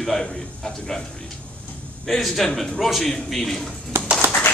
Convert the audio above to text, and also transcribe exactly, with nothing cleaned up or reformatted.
Library at the Granary. Ladies and gentlemen, Roisin Meaney.